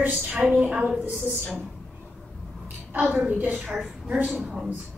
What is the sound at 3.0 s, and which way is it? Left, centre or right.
A woman's voice, right.